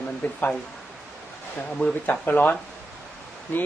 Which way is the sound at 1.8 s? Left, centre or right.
Left.